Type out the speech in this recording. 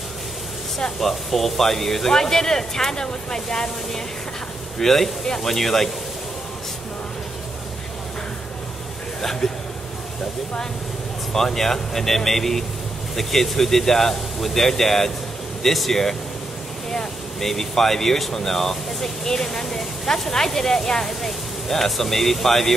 So, What, 4 or 5 years ago? Well, I did a tandem with my dad one year. Really? Yeah. When you're like small. That big? That big? Fun. It's fun, yeah. And then maybe the kids who did that with their dads this year, maybe 5 years from now. It's like 8 and under. That's when I did it, yeah. It's like. Yeah, so maybe 5 years.